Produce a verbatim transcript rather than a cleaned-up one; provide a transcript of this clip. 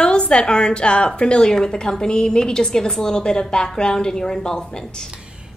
Those that aren't uh, familiar with the company, maybe just give us a little bit of background and your involvement.